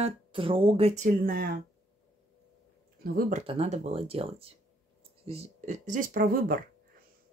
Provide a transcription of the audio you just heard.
Трогательная. Но выбор-то надо было делать. Здесь про выбор.